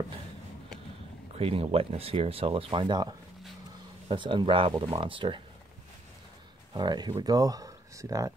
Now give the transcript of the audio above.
Creating a wetness here, so let's find out. Let's unravel the monster. All right, here we go. See that?